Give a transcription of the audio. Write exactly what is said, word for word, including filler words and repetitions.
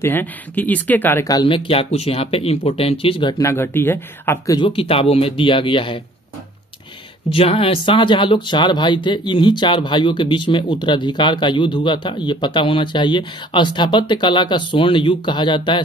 हैं कि इसके कार्यकाल में क्या कुछ यहाँ पे इंपॉर्टेंट चीज घटना घटी है आपके जो किताबों में दिया गया है। जहां शाहजहां लोग चार भाई थे, इन्हीं चार भाइयों के बीच में उत्तराधिकार का युद्ध हुआ था, ये पता होना चाहिए। स्थापत्य कला का स्वर्ण युग कहा जाता है।